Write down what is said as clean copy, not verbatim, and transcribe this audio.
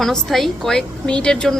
ক্ষণস্থায়ী, কয়েক মিনিটের জন্য।